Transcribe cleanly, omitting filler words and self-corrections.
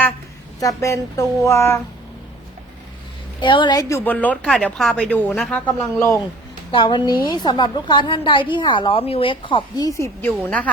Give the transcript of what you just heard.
จะเป็นตัว เอเวอเรสต์อยู่บนรถค่ะ เดี๋ยวพาไปดูนะคะกำลังลง แต่วันนี้สำหรับลูกค้าท่านใดที่หาล้อ MU-X ขอบ 20 อยู่นะคะ